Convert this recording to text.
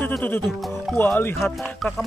Tuh, tuh, tuh, tuh. Wah, lihat kakak.